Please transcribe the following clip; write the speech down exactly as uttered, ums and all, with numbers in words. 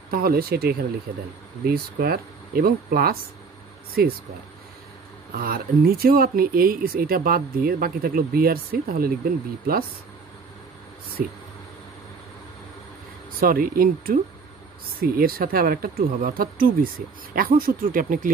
তাহলে সেটি এখানে লিখে দেন বি স্কোয়ার এবং plus C square. আর নিচেও আপনি এই এটা বাদ দিয়ে বাকি থাকলো বি আর সি, তাহলে লিখবেন B plus C, sorry into C, এর সাথে আবার একটা টু হবে, অর্থাৎ টু বিসি। এখন সূত্রটি আপনি ক্লিয়ার।